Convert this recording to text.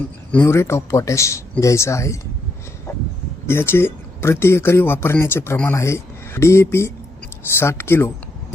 Muriate of potash घ्यायचं आहे. याचे प्रति एकरी वापरण्याचे प्रमाण आहे DAP 60 kilo.